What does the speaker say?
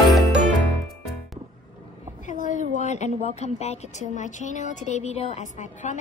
Hello everyone and welcome back to my channel. Today video, as I promised.